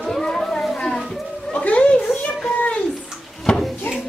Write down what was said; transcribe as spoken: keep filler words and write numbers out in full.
Okay, hurry up, guys.